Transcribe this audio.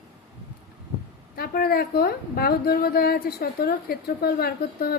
তারপরে দেখো, বাহুর দৈর্ঘ্য দেওয়া আছে 17, ক্ষেত্রফল বার করতে হবে।